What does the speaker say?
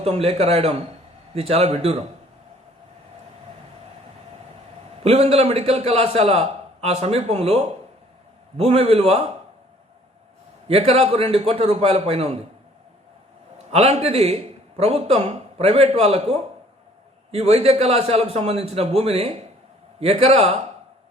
లేఖ రాయడం ఇది చాలా విడ్డూరం. పులివెందుల మెడికల్ కళాశాల ఆ సమీపంలో భూమి విలువ ఎకరాకు 2 కోట్ల రూపాయల పైన ఉంది. అలాంటిది ప్రభుత్వం ప్రైవేట్ వాళ్లకు ఈ వైద్య కళాశాలకు సంబంధించిన భూమిని ఎకరా